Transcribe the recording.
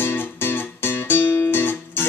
(no speech)